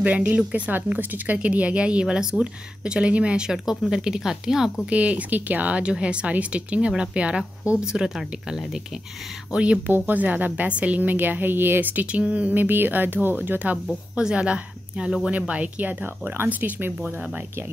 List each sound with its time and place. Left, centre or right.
0.0 s a woman's voice: right; by 4.7 s centre
4.8 s a woman's voice: right; by 8.8 s centre
9.5 s a woman's voice: centre
9.8 s a woman's voice: right
14.1 s a woman's voice: centre